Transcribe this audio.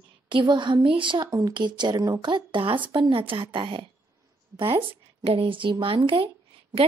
कि वह हमेशा उनके चरणों का दास बनना चाहता है। बस गणेश जी मान गए।